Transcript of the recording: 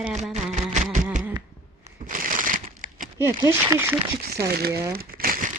Ya keşke şu çıksaydı ya.